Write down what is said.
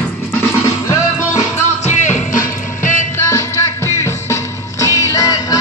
Le monde entier est un cactus. Il est